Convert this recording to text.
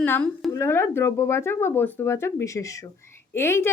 নামগুলো হলো দ্রব্যবাচক বা বস্তুবাচক বিশেষ্য। এই।